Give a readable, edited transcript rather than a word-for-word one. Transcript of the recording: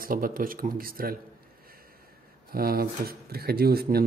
Слаботочка магистраль. Приходилось мне.